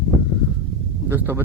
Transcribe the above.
દોસ્તો.